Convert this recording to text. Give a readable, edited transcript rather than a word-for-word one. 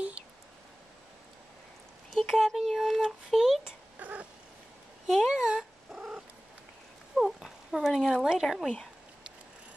Are you grabbing your own little feet? Yeah. Oh, we're running out of light, aren't we?